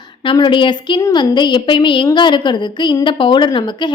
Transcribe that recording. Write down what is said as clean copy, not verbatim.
நம்மளுடைய ஸ்கின் வந்து எப்பயுமே எங்கே இருக்கிறதுக்கு இந்த பவுடர் நமக்கு.